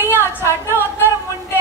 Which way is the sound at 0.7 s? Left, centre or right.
Right.